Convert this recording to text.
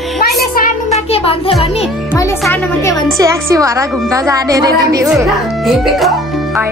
मैले सानोमा के भन्थेँ भने, मैले सानोमा के भन्थेँ, सेक्सी भएर घुम्न जाने रे दिदी। हेपेको।